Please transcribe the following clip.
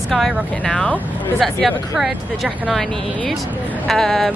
Skyrocket now, because that's the other cred that Jack and I need.